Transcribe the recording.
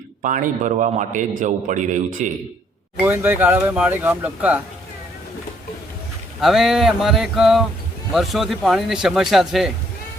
પાણી ભરવા માટે જવું પડી રહ્યું છે. ગોવિંદભાઈ કાળાભાઈ માળી, ગામ ડબકા. હવે અમારે એક વર્ષોથી પાણીની સમસ્યા છે.